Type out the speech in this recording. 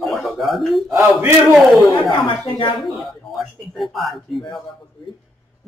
Uma jogada e. Ao vivo! Não, mas tem galinha. Então acho que Tem preparo.